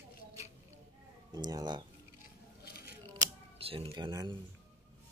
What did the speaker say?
Menyala. Sen kanan.